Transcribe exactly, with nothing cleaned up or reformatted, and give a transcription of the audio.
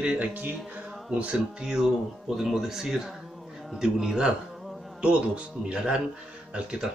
Aquí un sentido, podemos decir, de unidad. Todos mirarán al que